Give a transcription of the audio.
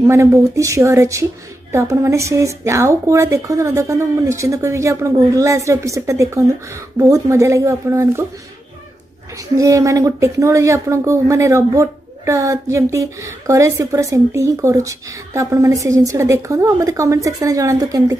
ମାନେ ବହୁତ ହି ସିଓର ଅଛି। ତ ଆପଣମାନେ ସେ ଆଉ କୋଉଟା ଦେଖନ୍ତୁ ନ ଦେଖନ୍ତୁ, ମୁଁ ନିଶ୍ଚିନ୍ତ କହିବି ଯେ ଆପଣ ଗୁଗୁଲ୍ ଗ୍ଲାସ୍ର ଏପିସୋଡ଼ଟା ଦେଖନ୍ତୁ, ବହୁତ ମଜା ଲାଗିବ ଆପଣମାନଙ୍କୁ। ଯେ ମାନେ ଗୋଟେ ଟେକ୍ନୋଲୋଜି ଆପଣଙ୍କୁ ମାନେ ରୋବୋଟ ଯେମିତି କରେ, ସେ ପୁରା ସେମିତି ହିଁ କରୁଛି। ତ ଆପଣମାନେ ସେ ଜିନିଷଟା ଦେଖନ୍ତୁ ଆଉ ମୋତେ କମେଣ୍ଟ ସେକ୍ସନରେ ଜଣାନ୍ତୁ କେମିତି।